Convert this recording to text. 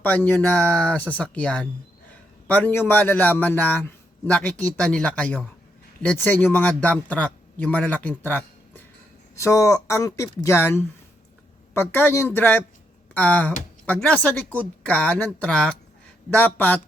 Nyo na sasakyan, paano nyo malalaman na nakikita nila kayo? Let's say yung mga dump truck, yung malalaking truck. So, ang tip dyan, pagka yung drive, pag nasa likod ka ng truck, dapat